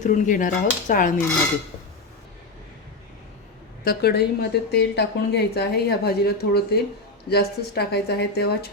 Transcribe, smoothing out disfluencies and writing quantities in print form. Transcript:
निथरून घेणार आहोत चाळणीमध्ये. तर कढईमध्ये तेल टाकून घ्यायचं आहे. ह्या भाजीला थोडं तेल जास्तच टाकायचं आहे, तेव्हा.